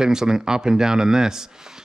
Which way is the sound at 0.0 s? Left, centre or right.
Right.